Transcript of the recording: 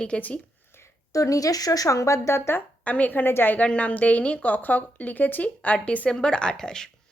লিখেছি। তো নিজস্ব সংবাদদাতা, আমি এখানে জায়গার নাম দেইনি, ক খ লিখেছি, আর ডিসেম্বর 28।